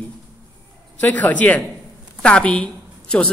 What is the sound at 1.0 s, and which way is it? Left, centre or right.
A woman's voice, centre.